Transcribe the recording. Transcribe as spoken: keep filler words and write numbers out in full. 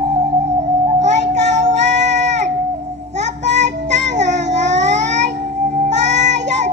Oi kawan, lah petang arai. Payo.